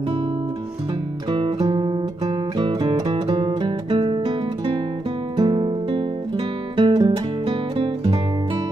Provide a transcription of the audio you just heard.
(no speech)